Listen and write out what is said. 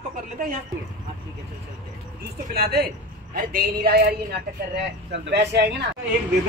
तो कर लेते हैं यहाँ। हाँ ठीक है, चल चलते हैं। जूस तो पिला दे। अरे दे ही नहीं रहा यार, ये नाटक कर रहा है। पैसे आएंगे ना। एक दे दे।